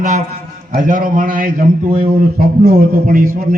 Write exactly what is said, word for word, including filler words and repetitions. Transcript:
હજારો માણસ એ જમતું હોય એવું સપનું હતું, પણ ઈશ્વરને.